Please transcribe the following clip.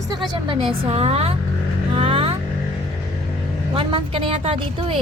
Kumusta ka dyan, Vanessa? Ha? 1 month ka na yata dito eh.